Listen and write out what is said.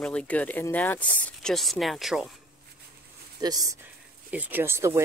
Really good, and that's just natural. This is just the way.